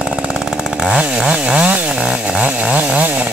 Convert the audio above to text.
(no speech)